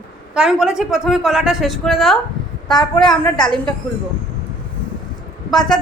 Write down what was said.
তো আমি বলেছি প্রথমে কলাটা শেষ করে দাও, তারপরে আমরা ডালিমটা খুলবো। বাচ্চা।